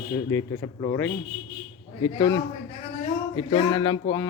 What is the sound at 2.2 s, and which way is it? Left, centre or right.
Speech, centre.